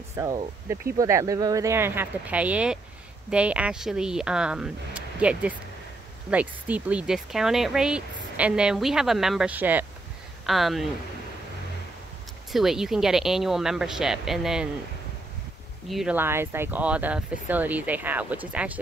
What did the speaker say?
So the people that live over there and have to pay it, they actually get like steeply discounted rates. And then we have a membership to it. You can get an annual membership and then utilize like all the facilities they have, which is actually